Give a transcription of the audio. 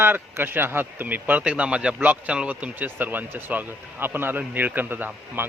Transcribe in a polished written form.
कसे आहात तुम्ही? परत एकदा माझ्या ब्लॉग चॅनलवर तुमचे सर्वांचे स्वागत. आपण आलो निळकंठ धाम.